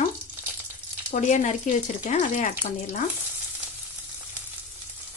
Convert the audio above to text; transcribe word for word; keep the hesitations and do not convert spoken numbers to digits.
பொடியாக நறுக்கி வச்சுருக்கேன், அதையும் ஆட் பண்ணிடலாம்.